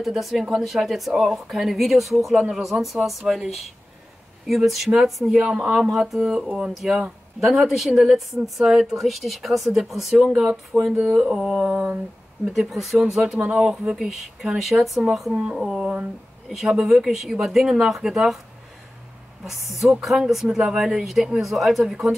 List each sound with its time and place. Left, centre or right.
0.0 s speech: centre
11.0 s speech: centre
12.5 s speech: centre
13.4 s speech: right
13.7 s speech: centre
19.4 s speech: centre